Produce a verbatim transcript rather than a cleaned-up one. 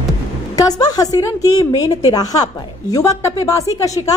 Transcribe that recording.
कस्बा हसीरन की मेन तिराहा पर युवक टप्पेबाजी का शिकार।